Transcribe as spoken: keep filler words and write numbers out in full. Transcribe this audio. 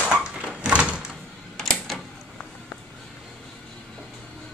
(no speech)